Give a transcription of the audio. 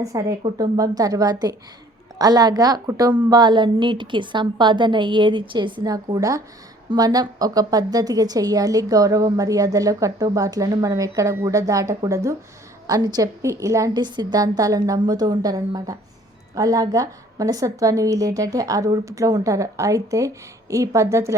సరే కుటుంబం తర్వాతే. అలాగా కుటుంబాలన్నిటికీ సంపాదన ఏది చేసినా కూడా మనం ఒక పద్ధతిగా చెయ్యాలి. గౌరవ మర్యాదలు కట్టుబాట్లను మనం ఎక్కడ కూడా దాటకూడదు అని చెప్పి ఇలాంటి సిద్ధాంతాలను నమ్ముతూ ఉంటారనమాట. అలాగా మనస్తత్వాన్ని వీళ్ళు ఏంటంటే ఆ రూట్లో ఉంటారు. అయితే ఈ పద్ధతులు.